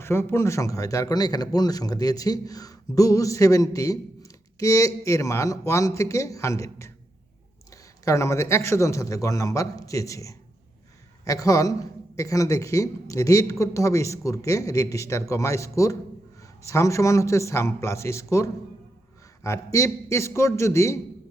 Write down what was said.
সবসময় পূর্ণ সংখ্যা হয়, যার কারণে এখানে পূর্ণ সংখ্যা দিয়েছি। ডু 70, কে এর মান 1 থেকে 100, কারণ আমাদের 100 জন ছাত্রের গড় নাম্বার চেয়েছে। এখন এখানে দেখি, রিড করতে হবে স্কোরকে, read star comma score, sum সমান হচ্ছে সাম plus score. R if score যদি